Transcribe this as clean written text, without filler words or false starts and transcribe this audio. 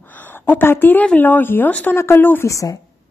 Ο πατήρ Ευλόγιος τον ακολούθησε.